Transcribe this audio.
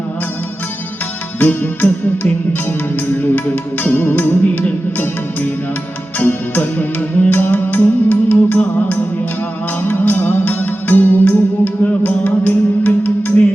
ദുഃഖത്തിൻ മുള്ളുകൾ പൂവിരൽ തുമ്പിനാൽ പുഷ്പങ്ങളാക്കുന്നു ഭാര്യ. പൂമുഖവാതിൽക്കൽ.